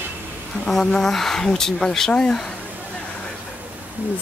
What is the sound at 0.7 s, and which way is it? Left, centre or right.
Speech, centre.